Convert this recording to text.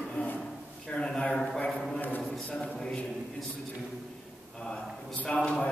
Karen and I are quite familiar with the Central Asian Institute. It was founded by